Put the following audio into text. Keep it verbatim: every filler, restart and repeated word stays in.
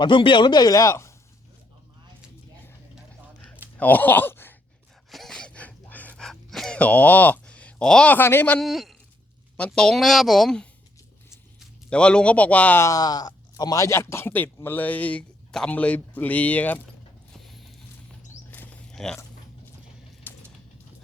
มันเพิ่งเบี้ยวหรือเบี้ยวอยู่แล้ว อ๋อ อ๋อ อ๋อ ข้างนี้มัน มันตรงนะครับผม แต่ว่าลุงเขาบอกว่า เอาไม้ยัดตอนติดมันเลยกำเลยรีครับ เนี่ย